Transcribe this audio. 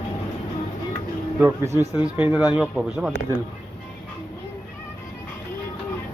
Yok, bizim istediğimiz peynirden yok babacığım. Hadi gidelim.